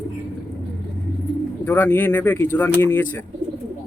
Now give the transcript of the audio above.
জোড়া নিয়ে নেবে কি জোড়া নিয়ে নিয়েছে?